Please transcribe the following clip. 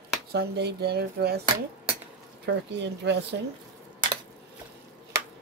Sunday dinner dressing, turkey and dressing.